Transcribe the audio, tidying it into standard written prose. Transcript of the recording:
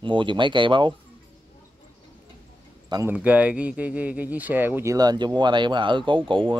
Mua chừng mấy cây báo. Tặng mình kê cái chiếc xe của chị lên cho qua đây bà ở cố cụ.